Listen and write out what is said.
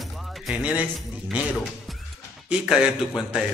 generes dinero y caiga en tu cuenta de